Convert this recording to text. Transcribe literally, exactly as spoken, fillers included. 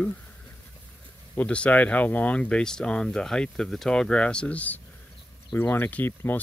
We'll decide how long based on the height of the tall grasses. We want to keep most